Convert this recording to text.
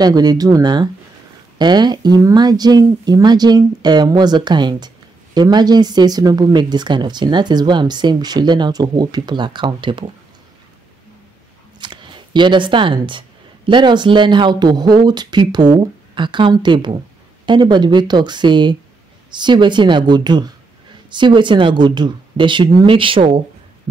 Go dey do now. Eh? Imagine, what's the kind? Imagine say Tinubu make this kind of thing. That is why I'm saying we should learn how to hold people accountable. You understand? Let us learn how to hold people accountable. Anybody wey talk say, see wetin I go do, see wetin I go do, they should make sure.